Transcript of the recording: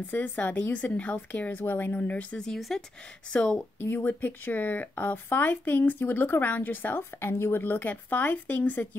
They use it in healthcare as well. I know nurses use it. So you would picture five things. You would look around yourself and you would look at five things that you